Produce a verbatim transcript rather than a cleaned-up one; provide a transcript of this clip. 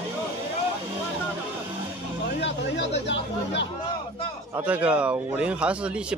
等一下，等一下，再加，等一下。啊，这个五菱还是力气。